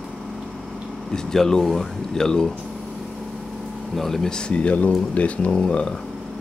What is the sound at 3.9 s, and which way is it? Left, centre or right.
Speech, centre.